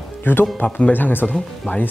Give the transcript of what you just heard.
유독 바쁜 매장에서도 많이.